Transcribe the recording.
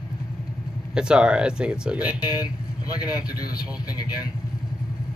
It's alright. I think it's okay. Man, am I gonna have to do this whole thing again?